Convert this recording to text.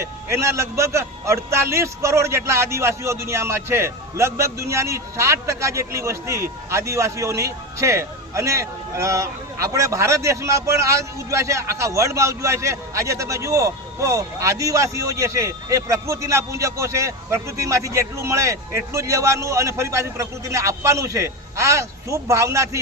એના લગભગ 48 કરોડ જેટલા આદિવાસીઓ દુનિયામાં છે. લગભગ દુનિયાની 60% જેટલી વસ્તી આદિવાસીઓની છે. અને આપણે ભારત દેશમાં પણ આ ઉજવાય છે, આખા વર્લ્ડમાં ઉજવાય છે. આજે તમે જુઓ તો આદિવાસીઓ જે છે એ પ્રકૃતિના પૂજકો છે. પ્રકૃતિમાંથી જેટલું મળે એટલું જ લેવાનું અને ફરી પાછું પ્રકૃતિને આપવાનું છે. આ શુભ ભાવનાથી.